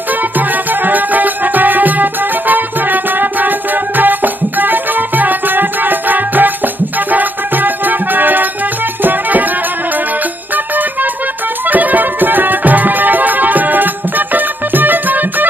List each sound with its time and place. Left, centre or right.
0.4 s music: right
10.5 s music: right